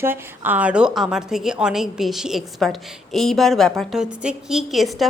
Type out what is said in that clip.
আরও আমার থেকে অনেক বেশি এক্সপার্ট। এইবার ব্যাপারটা হচ্ছে যে কী কেসটা।